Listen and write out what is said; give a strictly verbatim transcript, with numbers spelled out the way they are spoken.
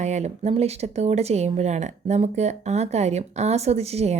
ആയാലും നമ്മൾ ഇഷ്ടത്തോടെ ചെയ്യുമ്പോഴാണ് നമുക്ക് ആ കാര്യം ആസ്വദിച്ച് ചെയ്യാൻ.